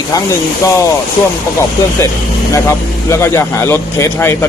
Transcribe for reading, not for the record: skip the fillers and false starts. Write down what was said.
ครั้งหนึ่งก็ช่วงประกอบเครื่องเสร็จนะครับ แล้วก็จะหารถ test ให้ตอน